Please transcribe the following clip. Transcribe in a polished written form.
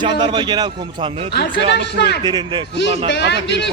Jandarma Genel Komutanlığı Türk Silahlı Kuvvetleri'nde kullanılan Atak.